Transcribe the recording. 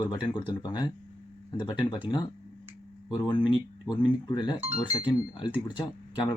ஒரு பட்டன் கொடுத்துருப்பாங்க. அந்த பட்டன் பார்த்தீங்கன்னா ஒரு 1 மினிட், 1 மினிட் கூட இல்லை, ஒரு செகண்ட் அழுத்தி பிடிச்சா கேமரா.